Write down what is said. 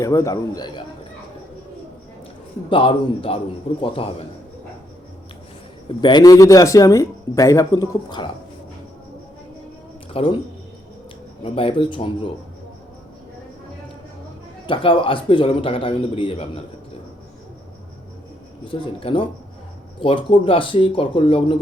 এভাবে দারুণ জায়গা আপনার ক্ষেত্রে, দারুণ দারুণ, কোনো কথা হবে না। ব্যয় নিয়ে যদি আসি আমি, ব্যয়ভাব কিন্তু খুব খারাপ, কারণ আমার ব্যয়পতি চন্দ্র, টাকা আসবে জলের মধ্যে, টাকা কিন্তু বেরিয়ে যাবে আপনার ক্ষেত্রে, বুঝতে পারছেন? কেন? কর্কট রাশি, কর্কট লগ্ন।